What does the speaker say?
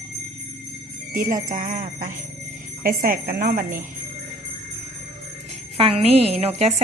ติดแล้วจ้า ไปแทรกกันเนาะบัดนี้ ฝั่งนี้นกจะ